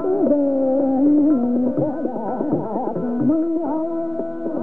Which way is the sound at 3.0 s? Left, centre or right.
Centre.